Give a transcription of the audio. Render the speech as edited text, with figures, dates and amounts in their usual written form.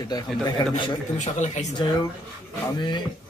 এটা এখন দেখার বিষয়। তুমি সকালে খাইছো? যাই হোক, আমি।